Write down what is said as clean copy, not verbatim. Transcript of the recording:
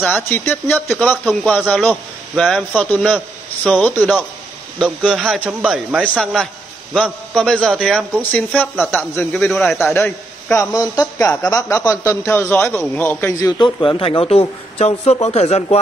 Giá chi tiết nhất cho các bác thông qua Zalo về em Fortuner số tự động, động cơ 2.7 máy xăng này. Vâng, còn bây giờ thì em cũng xin phép là tạm dừng cái video này tại đây. Cảm ơn tất cả các bác đã quan tâm theo dõi và ủng hộ kênh YouTube của em Thành Auto trong suốt quãng thời gian qua.